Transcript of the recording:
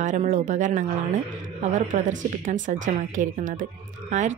ഭാരമുള്ള ഉപകരണങ്ങളാണ് അവർ പ്രദർശിപ്പിക്കാൻ സജ്ജമാക്കിയിരിക്കുന്നത്.